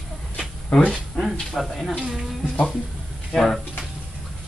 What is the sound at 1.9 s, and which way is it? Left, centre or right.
Speech, centre.